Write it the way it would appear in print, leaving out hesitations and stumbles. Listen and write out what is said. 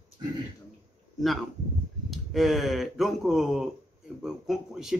Naam. Donc.